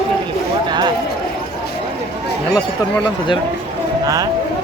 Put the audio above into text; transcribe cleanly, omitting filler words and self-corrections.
ಎಲ್ಲ ಸುತ್ತ ನೋಡ್ಲಂತ ಜನ.